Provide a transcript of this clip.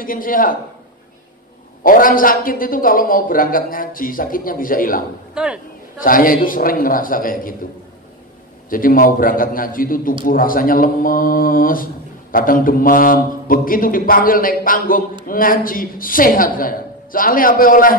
Bikin sehat. Orang sakit itu kalau mau berangkat ngaji, sakitnya bisa hilang. Betul. Saya itu sering ngerasa kayak gitu. Jadi mau berangkat ngaji itu tubuh rasanya lemes, kadang demam. Begitu dipanggil naik panggung ngaji, sehat saya. Soalnya apa oleh?